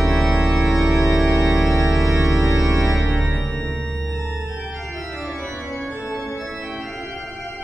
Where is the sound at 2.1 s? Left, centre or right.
Right.